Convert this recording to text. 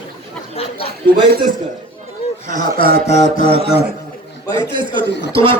तू बाईचच का? हा, आता आता आता आता. बाईचच का तू? तुम्हाला.